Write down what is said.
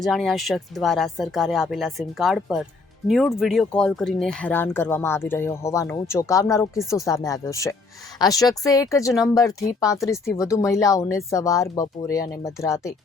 અજાણ્યા શખ્સ દ્વારા સરકારે આપેલા સિમ કાર્ડ પર nude video call કરીને હેરાન કરવામાં આવી રહ્યો હોવાનો ચોંકાવનારો કિસ્સો સામે આવ્યો છે. આ શખ્સે એક જ નંબરથી 35થી વધુ મહિલાઓને સવાર, બપોરે અને મધરાતે.